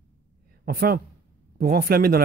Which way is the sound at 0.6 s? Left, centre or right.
Right.